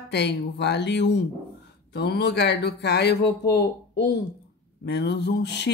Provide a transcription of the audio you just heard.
Tenho, vale 1. Então, no lugar do K, eu vou pôr 1 menos 1x.